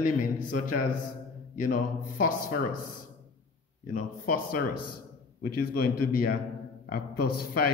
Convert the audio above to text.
Element such as, you know, phosphorus, which is going to be a +5.